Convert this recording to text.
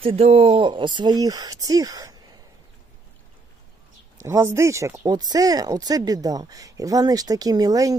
До своїх цих гвоздичок, оце біда. Вони ж такі міленькі.